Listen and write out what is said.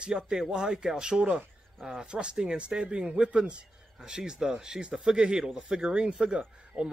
Siate Wahaika, our shoulder thrusting and stabbing weapons. She's the figurehead or the figurine figure on the